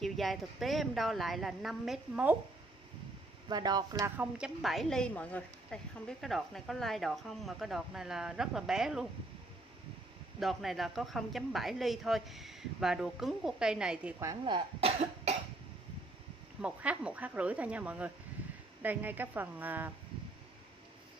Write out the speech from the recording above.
Chiều dài thực tế em đo lại là 5,1 m và đọt là 0.7 ly mọi người. Đây, không biết cái đọt này có lai đọt không mà cái đọt này là rất là bé luôn. Đọt này là có 0.7 ly thôi. Và độ cứng của cây này thì khoảng là 1 h, 1 h rưỡi thôi nha mọi người. Đây ngay cái phần.